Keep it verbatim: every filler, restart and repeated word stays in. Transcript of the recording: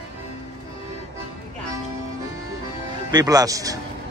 Be blessed.